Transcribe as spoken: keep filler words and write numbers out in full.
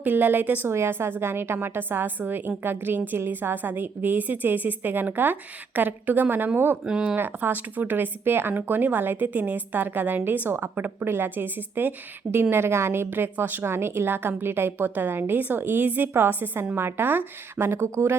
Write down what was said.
పిల్లలైతే soya sauce కానీ, టమాటా sauce, ఇంకా green chilli sauce అది వేసి చేసిస్తే కనుక కరెక్ట్గా మనము fast food recipe అనుకొని వాళ్ళైతే తినేస్తారు కదండి. సో అప్పుడప్పుడు ఇలా చేసిస్తే డిన్నర్ కానీ బ్రేక్ఫాస్ట్ కానీ ఇలా కంప్లీట్ అయిపోతుందండి. So easy process అనమాట. మనకు కూర.